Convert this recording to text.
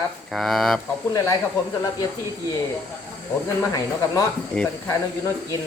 ครับ ขอบคุณหลาย ๆ ครับผมสำหรับ FC ที่โอนเงินมาให้เนาะครับเนาะเป็นค่าเนาะอยู่เนาะกิน